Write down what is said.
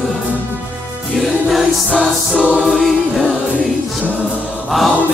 Kia nơi xa xôi đợi chờ.